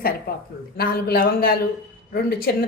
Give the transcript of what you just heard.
సరిపోతుంది. 4 లవంగాలు, 2 చిన్న